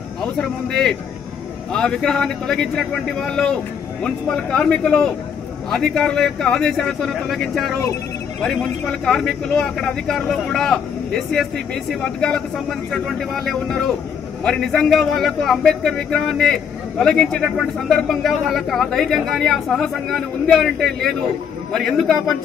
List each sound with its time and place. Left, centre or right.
0.2 s a man's voice: centre